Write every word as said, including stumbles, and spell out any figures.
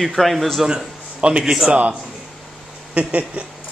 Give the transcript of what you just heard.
Kramers on, on the guitar.